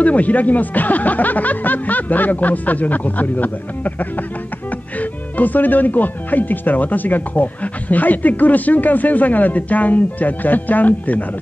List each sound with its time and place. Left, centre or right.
0.0 s speech: left